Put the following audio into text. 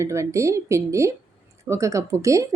పిండి ఒక కప్పుకి.